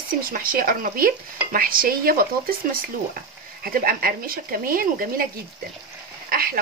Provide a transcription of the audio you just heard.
مش محشيه قرنبيط، محشيه بطاطس مسلوقة، هتبقى مقرمشه كمان وجميلة جدا. أحلى.